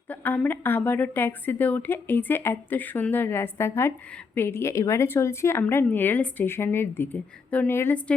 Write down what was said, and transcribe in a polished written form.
তো আমরা আবারও ট্যাক্সিতে উঠে এই যে এত সুন্দর রাস্তাঘাট পেরিয়ে এবারে চলছি আমরা নেরেল স্টেশনের দিকে। তো নেরেল।